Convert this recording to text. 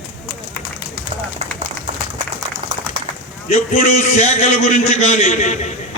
ఎప్పుడు శాఖల గురించి కానీ.